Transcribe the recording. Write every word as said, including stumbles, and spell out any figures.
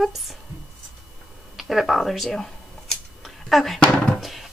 Oops. If it bothers you. Okay.